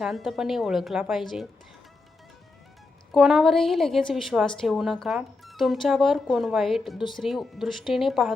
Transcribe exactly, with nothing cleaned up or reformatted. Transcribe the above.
शांतपणे ओळखला पाहिजे. कोणावरही लगेच विश्वास ठेवू नका. तुमच्यावर कोण वाईट दुसरी दृष्टीने पाहत.